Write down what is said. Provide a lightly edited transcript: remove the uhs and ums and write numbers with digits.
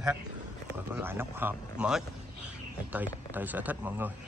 H và có loại nóc hộp mới. Thì tùy sở thích mọi người.